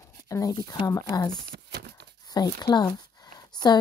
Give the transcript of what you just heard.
and they become as fake love. So